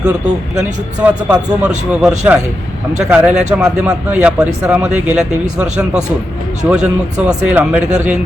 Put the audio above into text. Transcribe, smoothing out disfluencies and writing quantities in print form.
करतो. गणेशोत्सवाचं पाचवं वर्ष आहे. आमच्या कार्यालयाच्या माध्यमातून या परिसरामध्ये गेल्या 23 वर्षांपासून शिवजन्मोत्सव असेल, आंबेडकर जयंती.